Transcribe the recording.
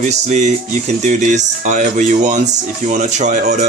Obviously, you can do this however you want. If you want to try other